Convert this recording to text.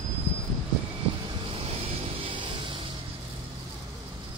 (no speech)